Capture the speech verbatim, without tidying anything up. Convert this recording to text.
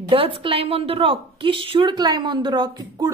Does climb on the rock की should climb on the rock की कुड?